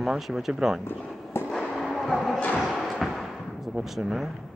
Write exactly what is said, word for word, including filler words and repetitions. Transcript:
Się będzie bronić. Zobaczymy.